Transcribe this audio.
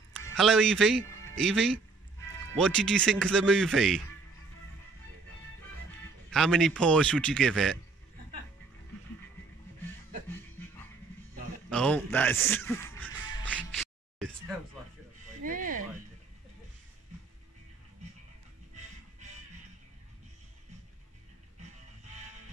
Hello, Evie. Evie, what did you think of the movie? How many paws would you give it? Oh, that's... Sounds like it. Yeah.